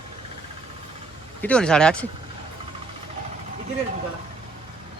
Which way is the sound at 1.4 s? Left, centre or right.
Centre.